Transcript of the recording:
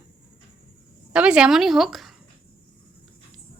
তবে যেমনই হোক।